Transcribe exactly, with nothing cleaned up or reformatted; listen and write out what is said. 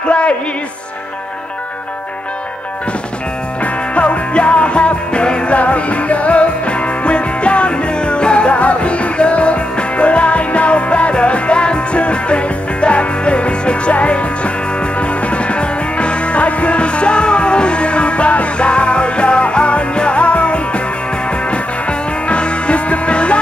Place. Hope you're happy, love, with your new love. But I know better than to think that things will change. I could have shown you, but now you're on your own. Used to be.